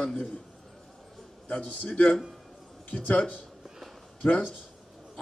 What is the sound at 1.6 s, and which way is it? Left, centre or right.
Speech, left.